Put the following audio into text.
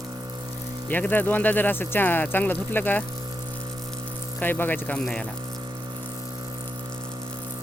एकदा दोनदा जर असं चांगलं धुतलं का, काही बघायचं काम नाही याला.